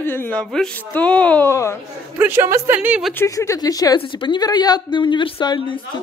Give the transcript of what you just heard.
Вы что? Причем остальные вот чуть-чуть отличаются, типа невероятный универсальный.